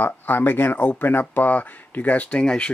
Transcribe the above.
I'm again open up. Do you guys think I should